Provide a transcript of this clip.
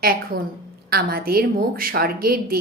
এখন আমাদের মুখ স্বর্গের দিকে।